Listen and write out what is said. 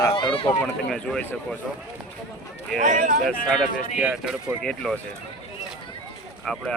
તડકો પણ તમે જોઈ શકો છો કે 10, 10:30 ત્યાં તડકો કેટલો છે. આપણે.